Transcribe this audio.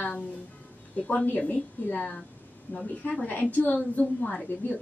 Cái quan điểm ấy thì là nó bị khác, với cả em chưa dung hòa được cái việc.